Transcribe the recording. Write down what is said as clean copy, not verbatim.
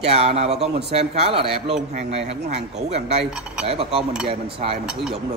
Trà nè bà con mình xem khá là đẹp luôn. Hàng này cũng hàng cũ gần đây để bà con mình về mình xài mình sử dụng được.